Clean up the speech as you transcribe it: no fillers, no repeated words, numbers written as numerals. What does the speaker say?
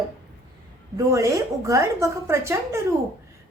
डोळे उघड बघ प्रचंड रूप.